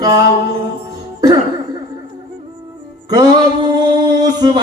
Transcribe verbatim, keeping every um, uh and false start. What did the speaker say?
काऊ कबू.